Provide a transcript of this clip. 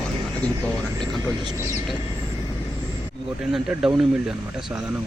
అనమాట. దీన్ని పోవాలంటే కంట్రోల్ చేసుకోవాలంటే. ఇంకోటి ఏంటంటే డౌనీ మిల్డ్యూ అనమాట. సాధారణంగా.